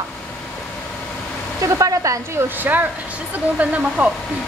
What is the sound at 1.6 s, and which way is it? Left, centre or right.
Speech, right.